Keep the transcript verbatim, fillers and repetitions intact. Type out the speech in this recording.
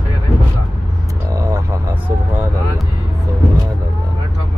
आहा, सुभान अल्लाह, सुभान अल्लाह।